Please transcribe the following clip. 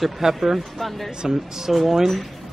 Pepper, Thunder. Some sirloin.